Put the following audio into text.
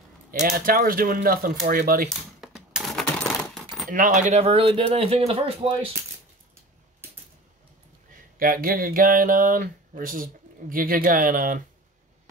Yeah, Tower's doing nothing for you, buddy. Not like it ever really did anything in the first place. Got Giga Gaianon versus Giga Gaianon.